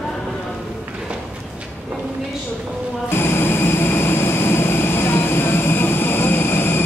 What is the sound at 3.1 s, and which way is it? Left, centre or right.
Vehicle, left.